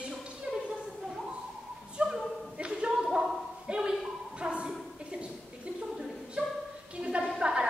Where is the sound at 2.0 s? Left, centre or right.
Right.